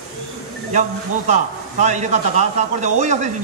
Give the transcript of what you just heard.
いや、戻った。さあ入れ替わったか。さあこれで大岩選手。